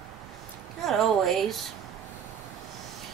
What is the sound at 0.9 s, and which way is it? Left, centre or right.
Speech, centre.